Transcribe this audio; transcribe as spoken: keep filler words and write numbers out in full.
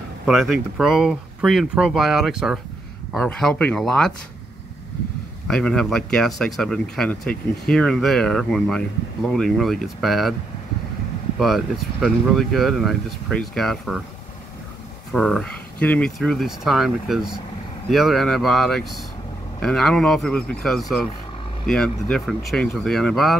But I think the pro, pre and probiotics are, are helping a lot. I even have like Gas-X I've been kind of taking here and there when my bloating really gets bad. But it's been really good, and I just praise God for, for getting me through this time, because the other antibiotics, and I don't know if it was because of the, the different change of the antibiotics.